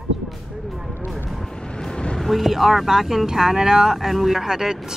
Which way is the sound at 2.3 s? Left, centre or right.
Centre.